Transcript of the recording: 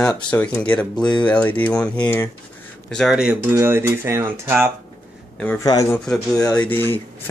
Up so we can get a blue LED one here. There's already a blue LED fan on top, and we're probably going to put a blue LED